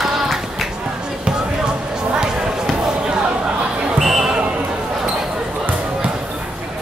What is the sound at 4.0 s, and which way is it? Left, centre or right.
Basketball bounce, centre.